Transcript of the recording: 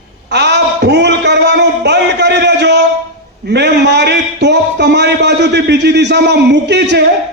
આ ભૂલ કરવાનું બંધ કરી દેજો. મેં મારી તોપ તમારી બાજુથી બીજી દિશામાં મૂકી છે.